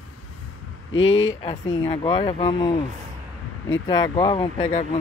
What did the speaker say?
E assim, agora vamos entrar agora, vamos pegar algumas.